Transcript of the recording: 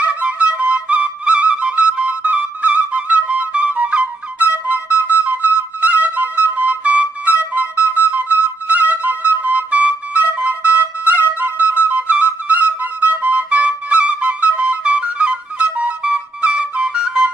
(no speech)